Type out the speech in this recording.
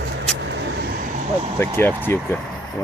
От такі автівки.